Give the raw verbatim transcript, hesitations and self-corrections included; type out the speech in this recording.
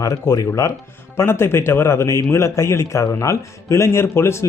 கோரியுள்ளார். பணத்தை பெற்றவர் அதனை மீள கையளிக்காதனால் இளைஞர் போலீஸ்.